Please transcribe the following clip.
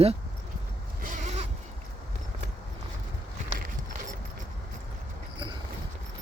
Nie?